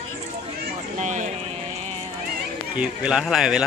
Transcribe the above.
หมดแล้ว กี่เวลาเท่าไหร่เวลา